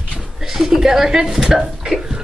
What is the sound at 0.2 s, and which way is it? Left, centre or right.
Speech, centre.